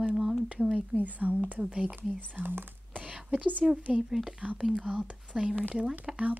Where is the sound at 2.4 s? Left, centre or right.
Right.